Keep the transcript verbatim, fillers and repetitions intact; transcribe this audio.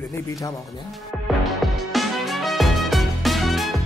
နှိပ်ပေးထားပါခင်ဗျာ။